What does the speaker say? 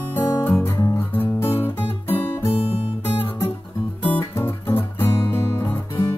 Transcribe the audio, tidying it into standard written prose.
(no speech)